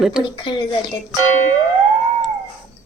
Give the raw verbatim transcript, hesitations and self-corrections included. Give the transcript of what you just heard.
পরীক্ষার রেজাল্ট।